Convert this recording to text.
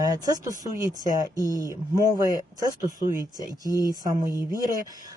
Це стосується і мови, це стосується і тієї самої віри.